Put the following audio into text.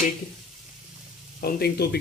Kaunting tubig.